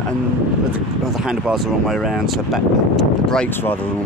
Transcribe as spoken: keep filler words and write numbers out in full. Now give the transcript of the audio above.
And the, the handlebars the wrong way around, so back the brakes rather the wrong